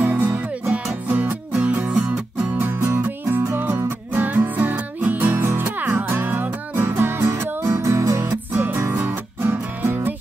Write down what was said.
That certain beats brings forth the nighttime heat. Cow out on the patio it sits, and the